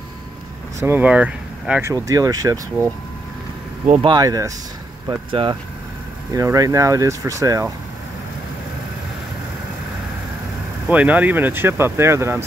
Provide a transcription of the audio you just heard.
Some of our actual dealerships will buy this, but you know, right now it is for sale. Boy, not even a chip up there that I'm